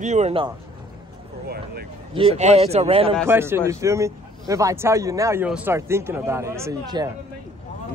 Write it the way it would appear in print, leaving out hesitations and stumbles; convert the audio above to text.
Or not? For what? Like, Hey, it's a random question, you feel me? If I tell you now, you'll start thinking about it, so you can't.